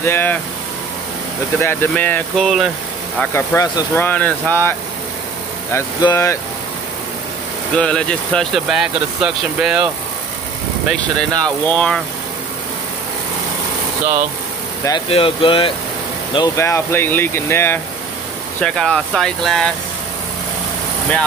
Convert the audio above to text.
There. Look at that demand cooling. Our compressor's running, it's hot. That's good. Good. Let's just touch the back of the suction bell. Make sure they're not warm. So that feels good. No valve plate leaking there. Check out our sight glass. I mean, our